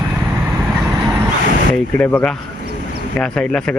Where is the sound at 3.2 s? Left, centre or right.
Centre.